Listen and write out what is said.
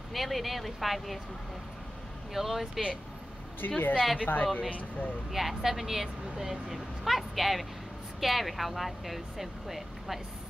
Nearly 5 years from 30. You'll always be just 2 years from 5 there before me. years to 30. Yeah, 7 years from 30. It's quite scary. Scary how life goes so quick. Like, it's